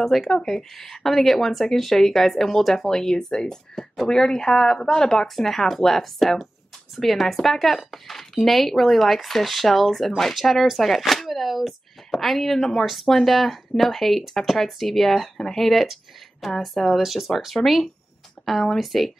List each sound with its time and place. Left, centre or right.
0.0 s speech: centre
3.7 s speech: centre
4.1 s speech: centre
6.1 s speech: centre